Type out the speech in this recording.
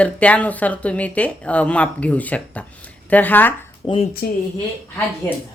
तर त्यानुसार तुम्ही ते माप घेऊ शकता. तर हा उंची, हा घेर झाला.